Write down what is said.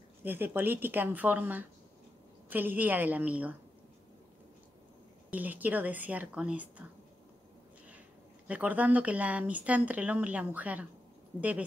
Desde Política en Forma, feliz Día del Amigo. Y les quiero desear con esto, recordando que la amistad entre el hombre y la mujer debe